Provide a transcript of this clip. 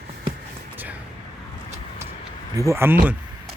자, 그리고 앞문.